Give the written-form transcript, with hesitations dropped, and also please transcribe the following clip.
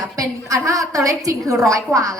เป็นอ่ะถ้าตัวเลขจริงคือ100กว่า